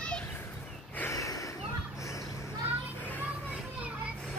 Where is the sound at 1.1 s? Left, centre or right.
Left.